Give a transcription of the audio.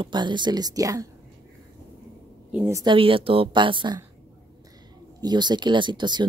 Padre Celestial. Y en esta vida todo pasa. Y yo sé que la situación